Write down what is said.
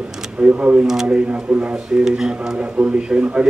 ويهون علينا كل عسير، إنك على كل شيء قدير.